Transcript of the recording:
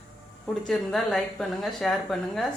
பிடிச்சிருந்தால் லைக் பண்ணுங்கள், ஷேர் பண்ணுங்கள்,